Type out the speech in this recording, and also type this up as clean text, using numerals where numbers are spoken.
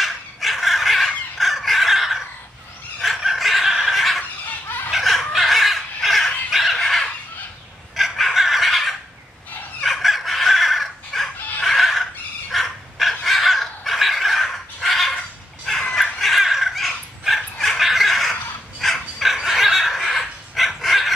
(no speech)